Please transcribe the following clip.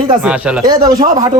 ঠিক আছে। মাশাআল্লাহ। এ দেখো সব হাঁটু।